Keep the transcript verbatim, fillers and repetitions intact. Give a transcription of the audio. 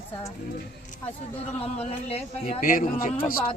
Sir. అసలు దూరం మమ్మల్ని లేకపోయా. నీ పేరు చెప్పు ఫస్ట్.